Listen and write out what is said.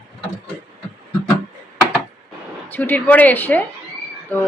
ছুটির পরে এসে তো।